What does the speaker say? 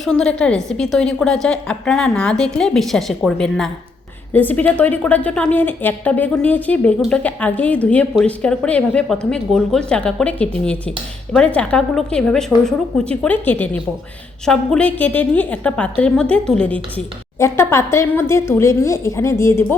সুন্দর একটা রেসিপি তৈরি করা যায়, আপনারা না দেখলে বিশ্বাসই করবেন না। রেসিপিটা তৈরি করার জন্য আমি এখানে একটা বেগুন নিয়েছি। বেগুনটাকে আগেই ধুয়ে পরিষ্কার করে এভাবে প্রথমে গোল গোল চাকা করে কেটে নিয়েছি। এবারে চাকাগুলোকে এভাবে সরু সরু কুচি করে কেটে নেব। সবগুলোই কেটে নিয়ে একটা পাত্রের মধ্যে তুলে নিচ্ছি। একটা পাত্রের মধ্যে তুলে নিয়ে এখানে দিয়ে দেব।